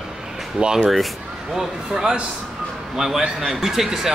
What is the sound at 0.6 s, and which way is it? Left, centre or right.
Speech, right.